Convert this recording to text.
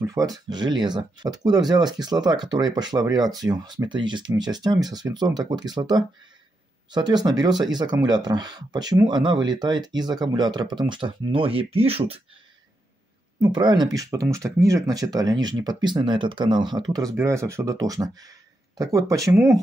Сульфат железа. Откуда взялась кислота, которая пошла в реакцию с металлическими частями, со свинцом? Так вот, кислота, соответственно, берется из аккумулятора. Почему она вылетает из аккумулятора? Потому что многие пишут, ну, правильно пишут, потому что книжек начитали, они же не подписаны на этот канал, а тут разбирается все дотошно. Так вот, почему?